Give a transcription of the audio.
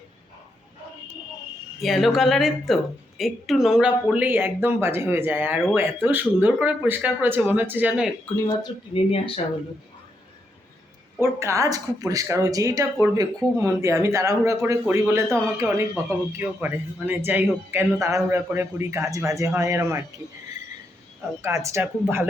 Yellow কালারের তো একটু নোংরা পড়লেই একদম বাজে হয়ে যায়। আর ও এত সুন্দর করে পরিষ্কার করেছে, মনে হচ্ছে যেন এক্ষুনি মাত্র কিনে নিয়ে আসা হলো। ওর কাজ খুব পরিষ্কার, ও যেইটা করবে খুব মন দিয়ে। আমি তাড়াহুড়া করে করি বলে তো আমাকে অনেক বকাবকিও করে, মানে যাই হোক কেন তাড়াহুড়া করে করি, কাজ বাজে হয় এরম আর কি। কাজটা খুব ভালো।